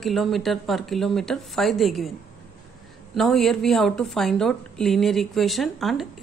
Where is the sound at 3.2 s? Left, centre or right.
Centre.